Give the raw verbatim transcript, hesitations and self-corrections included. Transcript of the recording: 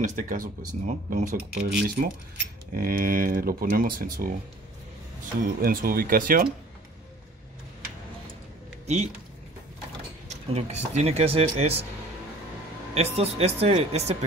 En este caso pues no, vamos a ocupar el mismo. Eh, lo ponemos en su, su, en su ubicación y lo que se tiene que hacer es estos, este, este